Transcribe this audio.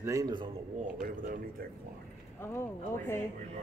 Name is on the wall right over there underneath that clock. Oh, okay.